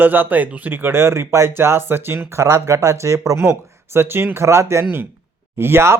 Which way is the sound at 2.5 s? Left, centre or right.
Right.